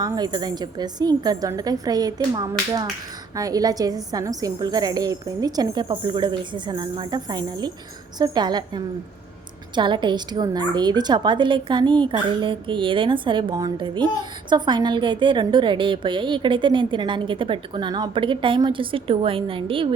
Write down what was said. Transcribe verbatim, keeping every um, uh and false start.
అవుతుంది అని చెప్పేసి ఇంకా దొండకాయ ఫ్రై అయితే మామూలుగా ఇలా చేసేసాను, సింపుల్గా రెడీ అయిపోయింది. శనగకాయ పప్పులు కూడా వేసేసాను అనమాట ఫైనల్లీ. సో చాలా చాలా టేస్ట్గా ఉందండి ఇది. చపాతీలేకి కానీ కర్రీలేకి ఏదైనా సరే బాగుంటుంది. సో ఫైనల్గా అయితే రెండు రెడీ అయిపోయాయి. ఇక్కడైతే నేను తినడానికి అయితే పెట్టుకున్నాను. అప్పటికి టైం వచ్చేసి టూ అయిందండి.